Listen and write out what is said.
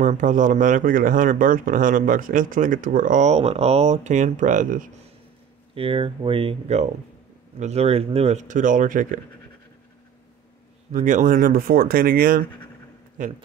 Win prize automatically. Get $100, win $100 instantly. Get the word all, win all 10 prizes. Here we go. Missouri's newest $2 ticket. We get winner number 14 again. And